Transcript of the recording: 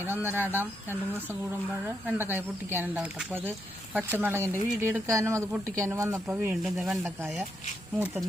ഒന്നരാടം 2-3 ദിവസം കൂടുമ്പോൾ വെണ്ടക്കായ പൊട്ടിക്കാനുണ്ടാവും കേട്ടോ. അപ്പോൾ അത് പച്ചമുളകിന്റെ വീഡിയോ എടുക്കാനും അത് പൊട്ടിക്കാനും വന്നപ്പോൾ വീണ്ടും ഇത് വെണ്ടക്കായ മൂത്ത.